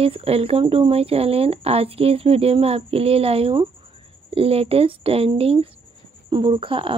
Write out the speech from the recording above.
Welcome to my channel. आज की इस वीडियो में आपके लिए लाई हूँ लेटेस्ट ट्रेंडिंग बुरखा।